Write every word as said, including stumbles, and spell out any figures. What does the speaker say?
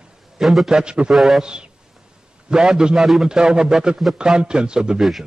In the text before us, God does not even tell Habakkuk the contents of the vision.